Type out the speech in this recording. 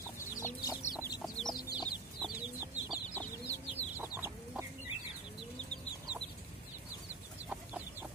(no speech)